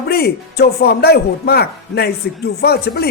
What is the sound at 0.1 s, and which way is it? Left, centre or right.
Speech, left.